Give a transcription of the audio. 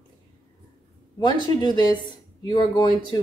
Once you do this, you are going to